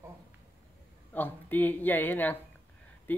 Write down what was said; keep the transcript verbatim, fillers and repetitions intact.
เอ้าตีใหญ่เฮ็ดหยัง ตี